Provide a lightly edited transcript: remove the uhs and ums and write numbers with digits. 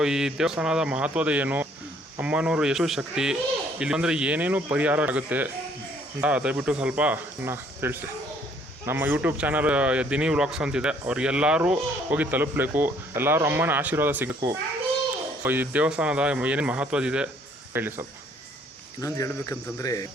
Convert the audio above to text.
ಈ ದೇವಸ್ಥಾನದ ಮಹತ್ವದ ಏನು, ಅಮ್ಮನವರು ಎಷ್ಟು ಶಕ್ತಿ, ಇಲ್ಲಿ ಅಂದರೆ ಏನೇನು ಪರಿಹಾರ ಆಗುತ್ತೆ ಅಂತ ದಯವಿಟ್ಟು ಸ್ವಲ್ಪ ತಿಳಿಸಿ. ನಮ್ಮ ಯೂಟ್ಯೂಬ್ ಚಾನಲ್ ದಿನಿ ವ್ಲಾಗ್ಸ್ ಅಂತಿದೆ, ಅವ್ರಿಗೆಲ್ಲರೂ ಹೋಗಿ ತಲುಪಬೇಕು, ಎಲ್ಲರೂ ಅಮ್ಮನ ಆಶೀರ್ವಾದ ಸಿಗಬೇಕು. ಸೊ ಈ ದೇವಸ್ಥಾನದ ಏನೇನು ಮಹತ್ವದಿದೆ ಹೇಳಿ ಸ್ವಲ್ಪ. ಇನ್ನೊಂದು ಹೇಳ್ಬೇಕಂತಂದರೆ.